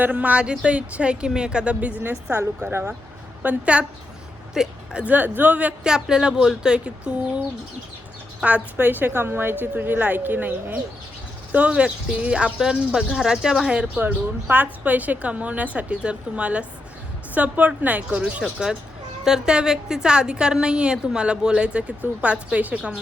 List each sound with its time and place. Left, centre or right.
0.0 s a woman's voice: right
3.4 s a woman's voice: right
4.5 s speech: centre
5.0 s a woman's voice: right
5.8 s a woman's voice: centre; by 10.8 s right
11.5 s a woman's voice: right
14.0 s a woman's voice: right
18.4 s a woman's voice: centre